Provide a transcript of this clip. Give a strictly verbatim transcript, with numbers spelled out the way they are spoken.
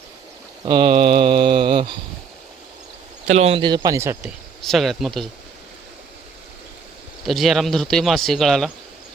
अं, तलावामध्ये जे पाणी साठते सगळ्यात महत्त्वाचं. तर जयराम धरतोय मासे गळाला.